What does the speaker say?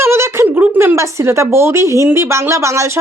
আমাদের একখান group member ছিল, তা বৌদি হিন্দি বাংলা বাঙাল।